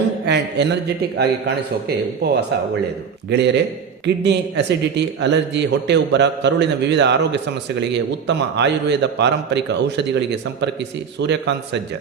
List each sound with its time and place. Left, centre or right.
0.3 s a man's voice: right